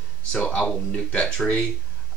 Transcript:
So I will nuke that tree.